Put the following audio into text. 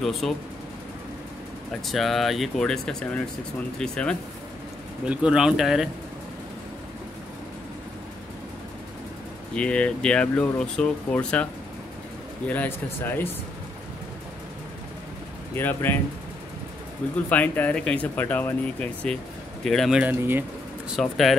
Roseau. अच्छा, ये code है इसका 786137, बिल्कुल राउंड टायर है। ये डियाब्लो रोसो कोर्सा, ये रहा इसका साइज़, ये रहा ब्रांड, बिल्कुल फाइन टायर है, कहीं से फटा हुआ नहीं है, कहीं से टेढ़ा मेढ़ा नहीं है, सॉफ्ट टायर।